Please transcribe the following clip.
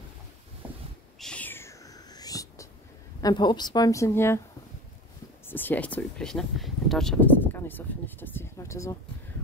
Ein paar Obstbäumchen hier. Das ist hier echt so üblich, ne? In Deutschland ist das gar nicht so, finde ich, dass die Leute so